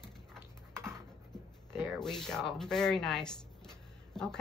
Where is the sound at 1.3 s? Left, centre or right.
Centre.